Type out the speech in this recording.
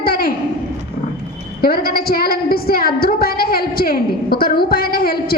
ఎవరికైనా చేయాలనిపిస్తే అర్ధ రూపాయనే హెల్ప్ చేయండి, ఒక రూపాయనే హెల్ప్ చేయండి.